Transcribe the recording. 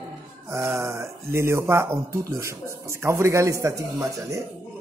Les Léopards ont toutes leurs chances. Parce que quand vous regardez les statistiques du match aller,